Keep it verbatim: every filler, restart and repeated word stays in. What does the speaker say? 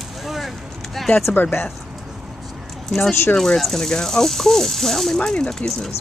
Or that. That's a bird bath. Not sure where it's gonna go. Oh, cool. Well, we might end up using this.